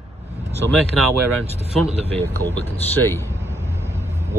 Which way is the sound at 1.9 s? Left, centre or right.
Right.